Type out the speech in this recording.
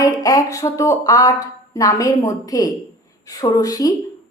108 নামের মধ্যে ষোড়শী।